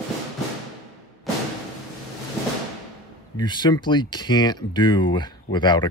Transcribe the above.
You simply can't do without a